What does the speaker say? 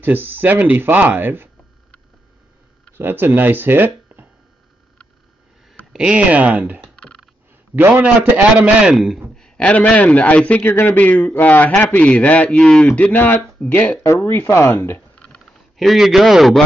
To 75. So that's a nice hit. And going out to Adam N. Adam N., I think you're going to be happy that you did not get a refund. Here you go, buddy.